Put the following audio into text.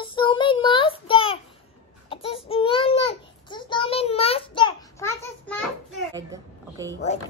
Snowman monster. It's a snowman monster. Monster. Okay. What?